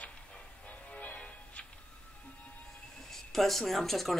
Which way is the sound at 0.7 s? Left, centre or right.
Left.